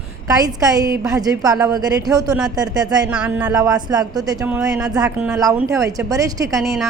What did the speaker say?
काहीच काही भाजीपाला वगैरे ठेवतो ना, तर त्याचा आहे ना अन्नाला वास लागतो, त्याच्यामुळे आहे ना झाकणं लावून ठेवायचे. बरेच ठिकाणी ना.